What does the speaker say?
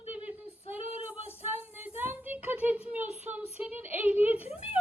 Devirdin sarı araba, sen neden dikkat etmiyorsun? Senin ehliyetin mi